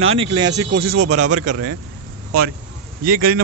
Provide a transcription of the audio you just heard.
ना निकले, ऐसी कोशिश वो बराबर कर रहे हैं। और ये गली।